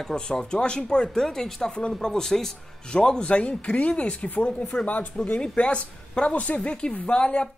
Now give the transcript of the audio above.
Microsoft. Eu acho importante a gente estar falando para vocês jogos aí incríveis que foram confirmados para o Game Pass, para você ver que vale a